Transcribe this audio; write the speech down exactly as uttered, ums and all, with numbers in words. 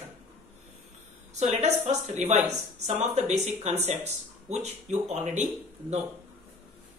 So let us first revise some of the basic concepts which you already know.